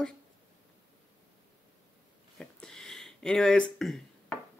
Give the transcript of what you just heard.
Okay. Anyways.